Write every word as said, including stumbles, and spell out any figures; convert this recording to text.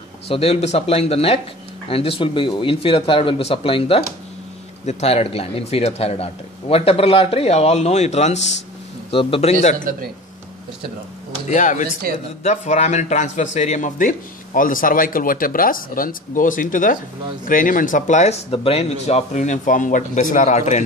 So they will be supplying the neck, and this will be inferior thyroid will be supplying the the thyroid gland, inferior thyroid artery. Vertebral artery, you all know it runs. So bring that. Yes, The brain. Vertebral. Yeah, which the foramen transversarium of the all the cervical vertebrae runs goes into the cranium and supplies the brain, which after union form what basilar artery and.